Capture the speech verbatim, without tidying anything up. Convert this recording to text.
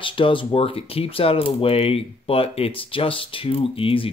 Does work, it keeps out of the way, but it's just too easy.